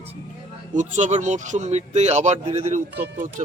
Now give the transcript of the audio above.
উৎসবের মরশুম মিটতেই আবার ধীরে ধীরে উত্তপ্ত হচ্ছে।